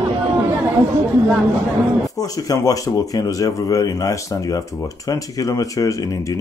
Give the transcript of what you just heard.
Of course, you can watch the volcanoes everywhere. In Iceland, you have to walk 20 kilometers. In Indonesia,